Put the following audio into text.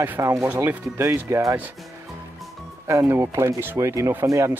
I found was I lifted these guys and they were plenty sweet enough, and they hadn't